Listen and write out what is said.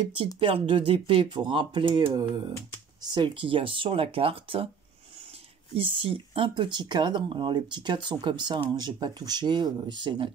Des petites perles de DP pour rappeler celles qu'il y a sur la carte. Ici, un petit cadre. Alors, les petits cadres sont comme ça, hein, j'ai pas touché, c'est